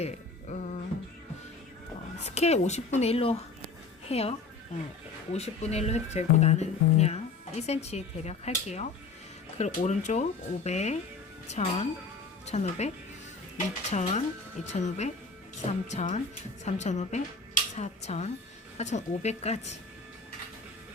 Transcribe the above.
스케일 50분의 1로 해요. 50분의 1로 해도 되고 나는 그냥 1cm 대략 할게요. 그리고 오른쪽 500, 1000, 1500, 2000, 2500, 3000, 3500, 4000, 4500까지.